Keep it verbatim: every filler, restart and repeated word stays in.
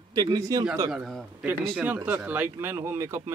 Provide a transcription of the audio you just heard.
Technician तक, technician तक, lightman हो, मेकअप।